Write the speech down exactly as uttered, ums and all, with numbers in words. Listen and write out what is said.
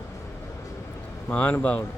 మహానుభావుడు.